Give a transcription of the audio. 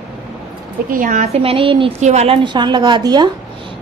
देखिए यहाँ से मैंने ये नीचे वाला निशान लगा दिया।